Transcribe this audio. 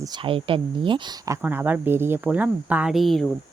শাড়িটা নিয়ে এখন আবার বেরিয়ে পড়লাম বাড়ির।